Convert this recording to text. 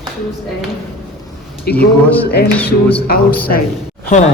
Shoes and Egos and shoes outside.